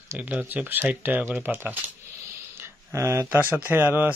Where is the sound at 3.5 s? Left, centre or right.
Right.